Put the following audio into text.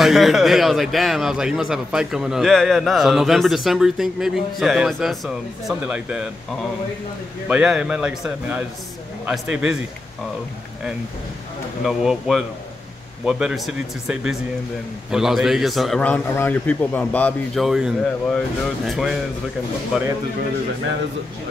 You here today. I was like, damn. I was like, he must have a fight coming up. Yeah, no. So November, December, you think maybe? Something like that? Something like that. But yeah, man, like I said, man, I stay busy. And you know what better city to stay busy in than in Las Vegas, around your people, around Bobby, Joey, and yeah, boy, Joey, the twins, fucking Barrientos brothers. Like, man, there's